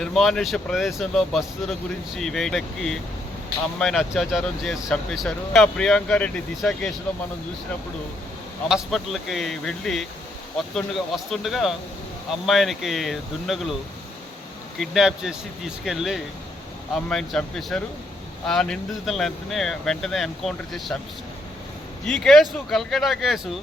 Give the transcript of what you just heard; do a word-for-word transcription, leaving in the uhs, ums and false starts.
నిర్మానుష్య ప్రదేశంలో బస్సుల గురించి వేడెక్కి ఆ అమ్మాయిని అత్యాచారం చేసి చంపేశారు. ఆ ప్రియాంక రెడ్డి దిశ కేసులో మనం చూసినప్పుడు హాస్పిటల్కి వెళ్ళి వస్తుండగా వస్తుండగా అమ్మాయినికి దుండగులు కిడ్నాప్ చేసి తీసుకెళ్ళి ఆ అమ్మాయిని చంపేశారు. ఆ నిందితులను వెంటనే వెంటనే ఎన్కౌంటర్ చేసి చంపేశారు. ఈ కేసు కలకడ కేసు.